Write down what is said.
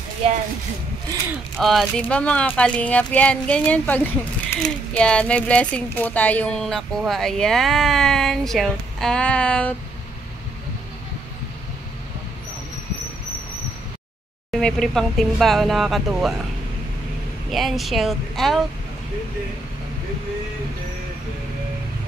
Ayan. O, di ba mga kalingap yan? Ganyan pag yan, may blessing po tayong nakuha. Ayan, shout out. May free pang timba, o, nakakatuwa. Yan, shout out.